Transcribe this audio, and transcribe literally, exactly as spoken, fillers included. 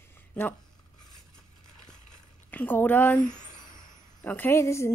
No. Golden. Okay, this is.